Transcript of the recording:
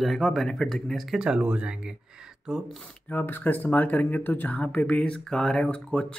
जाएगा और बेनिफिट दिखने इसके चालू हो जाएंगे। तो जब आप इसका इस्तेमाल करेंगे तो जहाँ पे भी स्कार है उसको अच्छे।